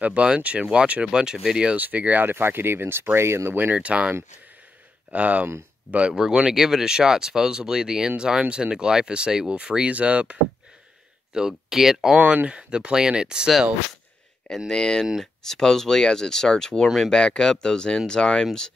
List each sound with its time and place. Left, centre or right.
0.0 s speech: right
1.0 s speech: centre
1.8 s speech: right
2.2 s speech: right
3.2 s speech: right
3.7 s speech: right
5.1 s speech: right
6.1 s speech: centre; by 10.4 s right
11.3 s speech: centre
12.4 s speech: right
14.7 s speech: centre
17.1 s speech: left